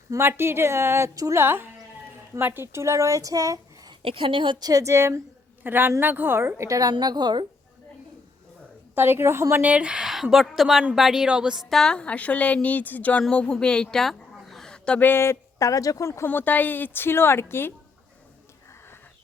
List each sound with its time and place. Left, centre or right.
0.2 s a woman's voice: right
1.1 s a woman's voice: right
1.4 s a woman's voice: right
4.6 s a woman's voice: right
5.6 s a woman's voice: right
6.6 s a woman's voice: right
9.0 s a woman's voice: right
9.6 s a woman's voice: right
11.6 s a woman's voice: centre
14.0 s chicken: centre
14.9 s a woman's voice: left
15.5 s speech: left
16.2 s a woman's voice: left